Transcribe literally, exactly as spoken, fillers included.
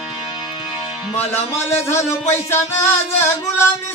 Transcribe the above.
मला माल झालो पैसा नाज गुलामी.